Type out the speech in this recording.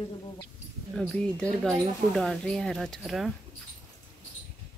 अभी इधर गायों को डाल रहे हैं हरा चारा।